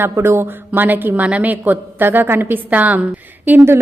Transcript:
అప్పుడు మనకి మనమే కొత్తగా కనిపిస్తాం. ఇందులో.